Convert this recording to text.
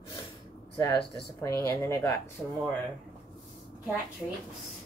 So that was disappointing. And then I got some more cat treats.